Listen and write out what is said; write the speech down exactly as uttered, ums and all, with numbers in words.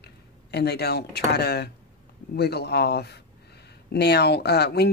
and they don't try to wiggle off. Now, uh, when